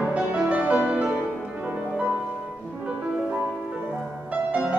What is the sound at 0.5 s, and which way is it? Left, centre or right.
Music, right.